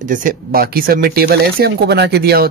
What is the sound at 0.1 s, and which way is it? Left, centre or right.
Speech, right.